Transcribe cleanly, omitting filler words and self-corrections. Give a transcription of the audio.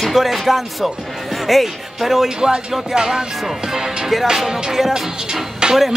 Si tú eres ganso, ey, pero igual yo te avanzo. Quieras o no quieras, tú eres.